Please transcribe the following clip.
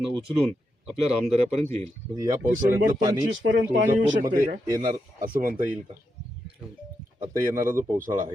उचलून आपल्या रामदऱ्यापर्यंत येईल. म्हणजे या पावसाळ्यातलं पाणी डिसेंबर 25 पर्यंत पाणी येऊ शकते तुळजापूरमध्ये येणार असं म्हणता येईल का? आता येणारा जो पावसाळा आहे.